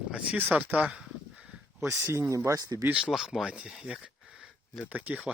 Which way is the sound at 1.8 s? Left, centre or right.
Right.